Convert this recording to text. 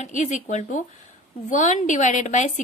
Is equal to 1 divided by.